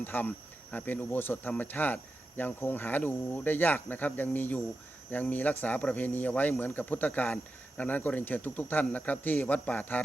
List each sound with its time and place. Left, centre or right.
0.0 s speech: left